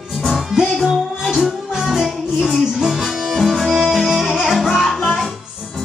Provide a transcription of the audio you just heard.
They go into my baby's head. Bright lights.